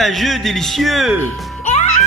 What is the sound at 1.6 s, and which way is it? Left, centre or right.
Music, left.